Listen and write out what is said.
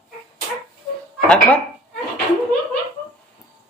हाक मार.